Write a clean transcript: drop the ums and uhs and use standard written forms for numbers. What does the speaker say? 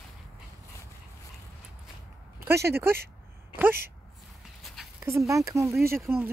Koş hadi koş. Koş. Kızım ben kımıldayınca kımıldıyor.